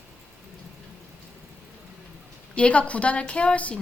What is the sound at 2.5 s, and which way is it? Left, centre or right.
A woman's voice, left.